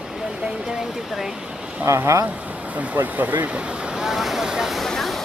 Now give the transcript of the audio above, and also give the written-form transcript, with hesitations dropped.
Del 2023. Ajá, en Puerto Rico.